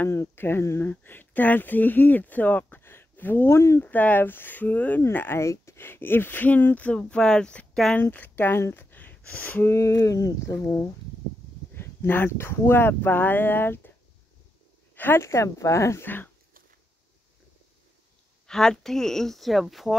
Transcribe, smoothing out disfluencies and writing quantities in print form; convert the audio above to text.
Danken. Das ist doch wunderschön eigentlich. Ich finde sowas ganz, ganz schön, so Naturwald hat er was. Hatte ich ja vor.